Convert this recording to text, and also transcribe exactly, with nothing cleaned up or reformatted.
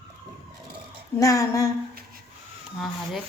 না না। আহারে।